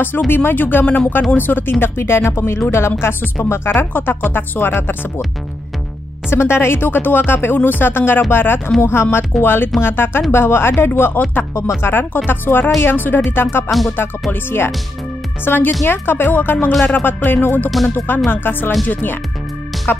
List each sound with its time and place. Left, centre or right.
0.3 s speech: left
6.3 s speech: left
13.7 s music: centre
14.3 s speech: left